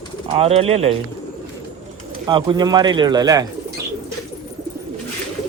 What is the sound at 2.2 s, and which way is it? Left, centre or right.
Speech, centre.